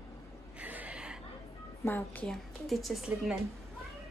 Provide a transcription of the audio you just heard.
Малкия. Тича след мен.